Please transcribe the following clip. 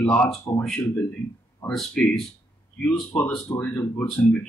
Large commercial building or a space used for the storage of goods and materials.